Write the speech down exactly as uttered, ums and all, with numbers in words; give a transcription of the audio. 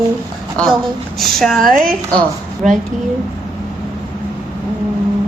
用水。 Oh, right here.